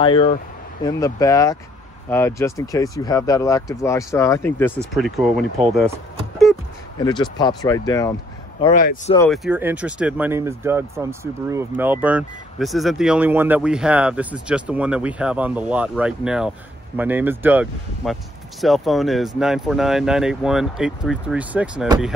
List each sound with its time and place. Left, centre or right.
0.0 s speech: centre
5.9 s a sound: centre
7.0 s speech: centre
9.3 s speech: centre